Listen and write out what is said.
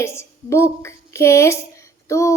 Bookcase ตู้